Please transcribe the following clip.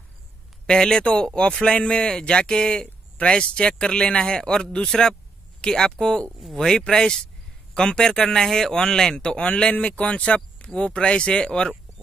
पहले तो ऑफलाइन में जाके प्राइस चेक कर लेना है और दूसरा कि आपको वही प्राइस कंपेयर करना है ऑनलाइन। तो ऑनलाइन में कौन सा वो प्राइस है और